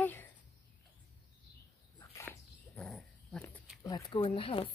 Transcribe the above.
Okay. Let's go in the house.